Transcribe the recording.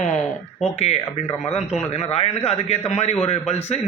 Okay அப்படின்ற மாதிரி தான் தோணுது. ஏன்னா ராயனுக்கு அதுக்கேற்ற மாதிரி ஒரு பல்ஸு.